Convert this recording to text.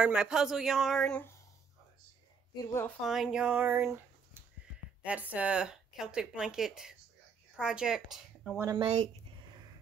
My puzzle yarn, Goodwill Fine Yarn. That's a Celtic blanket project I want to make.